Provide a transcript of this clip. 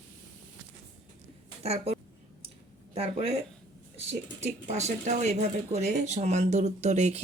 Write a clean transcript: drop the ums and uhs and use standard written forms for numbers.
তারপরে ঠিক পাশেরটাও এভাবে করে সমান দূরত্ব রেখে।